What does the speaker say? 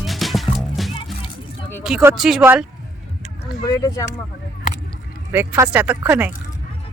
কি করছিস বল? ব্রেডে জ্যাম মাখাবো। ব্রেকফাস্ট এতক্ষণে?